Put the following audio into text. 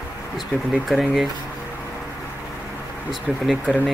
इस पर क्लिक करेंगे। इस पर क्लिक करने।